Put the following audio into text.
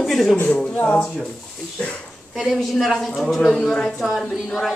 ቤት ነው የምገባው። ቴሌቪዥን ራሳቸው ችሎ ይኖራቸዋል። ምን ይኖራቸዋል?